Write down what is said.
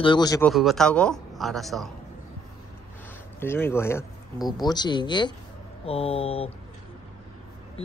놀고 싶어 그거 타고? 알았어. 요즘 이거 해요. 뭐지 이게?